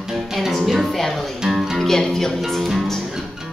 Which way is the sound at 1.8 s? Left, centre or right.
Centre.